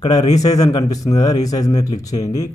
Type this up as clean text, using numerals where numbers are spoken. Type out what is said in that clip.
ఇక్కడ రీసైజ్ అని కనిపిస్తుంది కదా, రీసైజ్ మీద క్లిక్ చేయండి.